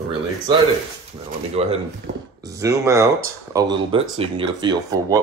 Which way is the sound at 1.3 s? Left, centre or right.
Right.